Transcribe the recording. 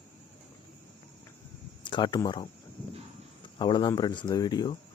காட்டு மரம். அவ்வளோதான் ஃப்ரெண்ட்ஸ் இந்த வீடியோ.